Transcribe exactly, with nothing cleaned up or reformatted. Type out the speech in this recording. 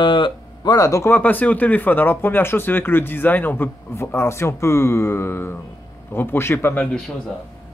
Euh, voilà, donc on va passer au téléphone. Alors première chose, c'est vrai que le design, on peut, alors si on peut euh, reprocher pas mal de choses à,